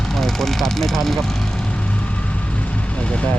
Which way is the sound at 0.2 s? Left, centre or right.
Centre.